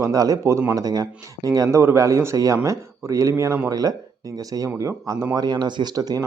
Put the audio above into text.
வந்தாலே போதுமானதுங்க. நீங்கள் எந்த ஒரு வேலையும் செய்யாமல் ஒரு எளிமையான முறையில் நீங்கள் செய்ய முடியும். அந்த மாதிரியான சிஸ்டத்தையும்.